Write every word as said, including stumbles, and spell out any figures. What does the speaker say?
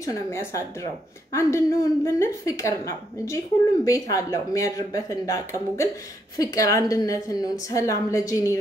ነው የሚያሳድረው። አንድ እንሁን ብንል ፍቅር ነው እንጂ ሁሉም ቤት አለው የሚያድርበት እንዳቅሙ። ግን ፍቅር፣ አንድነት እንሁን፣ ሰላም ለጄኔ።